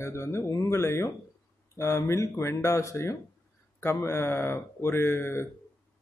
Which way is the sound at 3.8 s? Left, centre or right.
Left.